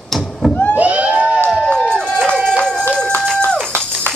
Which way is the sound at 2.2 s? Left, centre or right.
Left.